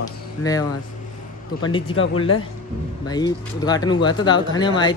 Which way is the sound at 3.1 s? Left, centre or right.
Centre.